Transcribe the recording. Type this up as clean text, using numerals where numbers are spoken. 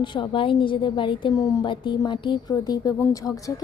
সবাই নিজেদের বাড়িতে মোমবাতি, মাটির প্রদীপ এবং ঝকঝকে।